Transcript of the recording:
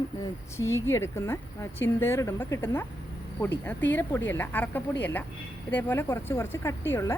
ചീകിയെടുക്കുന്ന ചിന്തേറിടുമ്പോൾ കിട്ടുന്ന പൊടി, അത് തീരെ പൊടിയല്ല, അറക്കപ്പൊടിയല്ല, ഇതേപോലെ കുറച്ച് കുറച്ച് കട്ടിയുള്ള.